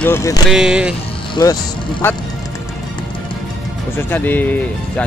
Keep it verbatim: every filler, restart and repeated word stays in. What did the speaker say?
Idul Fitri plus empat, khususnya di Cianjur.